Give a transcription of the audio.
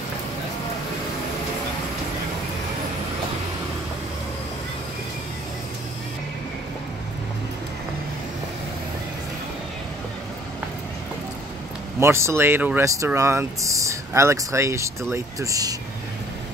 Morceleiro Restaurants, Alex Reis de Leitos.